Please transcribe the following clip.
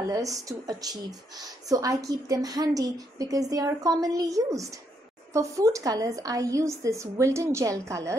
Colors to achieve. So I keep them handy because they are commonly used. For food colors, I use this Wilton gel colors.